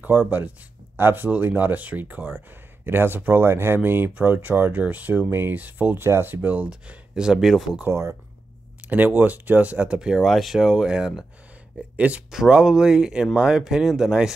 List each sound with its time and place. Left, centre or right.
0.0 s speech: right
6.0 s speech: right
6.7 s speech: centre
7.9 s speech: right
8.8 s speech: right; by 11.2 s centre
11.7 s speech: centre